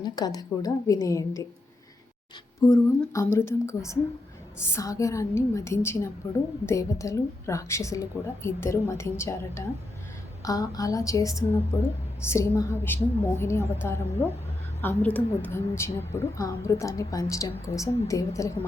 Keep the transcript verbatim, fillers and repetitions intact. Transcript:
కథ కూడా వినేయండి. పూర్వం అమృతం కోసం సాగరాన్ని మధించినప్పుడు దేవతలు, రాక్షసులు కూడా ఇద్దరు మధించారట. అలా చేస్తున్నప్పుడు శ్రీ మహావిష్ణువు మోహిని అవతారంలో అమృతం ఉద్భవించినప్పుడు ఆ అమృతాన్ని పంచడం కోసం దేవతలకు.